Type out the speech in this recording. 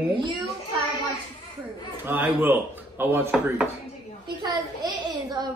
You gotta watch Croods. I will. I'll watch Croods. Because it is a